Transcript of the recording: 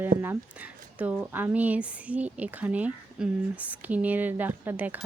নাম। তো আমি এসেছি এখানে স্কিনের ডাক্তার দেখা।